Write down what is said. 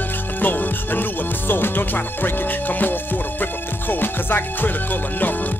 Unload a new episode. Don't try to break it. Come on for the rip up the code, 'cause I get critical enough to.